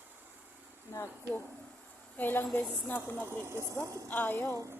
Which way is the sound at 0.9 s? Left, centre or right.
Left.